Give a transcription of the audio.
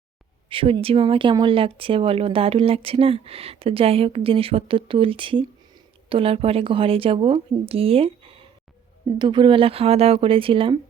সূর্যি মামা কেমন লাগছে বলো? দারুণ লাগছে না? তো যাই হোক, জিনিসপত্র তুলছি, তোলার পরে ঘরে যাব। গিয়ে দুপুরবেলা খাওয়া দাওয়া করেছিলাম।